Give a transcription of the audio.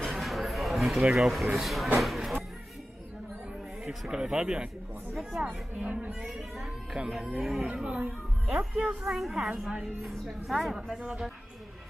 Muito legal o preço. O que que você quer levar, Bianca? Esse aqui, ó. Canudo. Eu que uso lá em casa. Só eu.